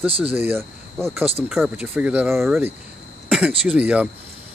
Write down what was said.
This is a custom carpet. You figured that out already. Excuse me.